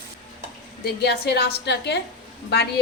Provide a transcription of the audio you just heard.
দিয়ে গ্যাসের আঁচটাকে বাড়িয়ে।